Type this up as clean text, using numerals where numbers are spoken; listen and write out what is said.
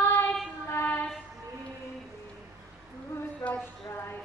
Last gleaming, whose broad stripes.